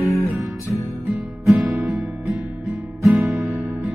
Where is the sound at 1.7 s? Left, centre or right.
Centre.